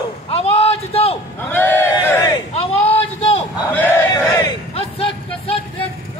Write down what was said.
आवाज दो, आवाज दो। कसत कसत।